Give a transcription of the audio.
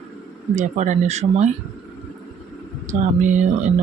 বিয়া পড়ানোর সময়। তো আমি।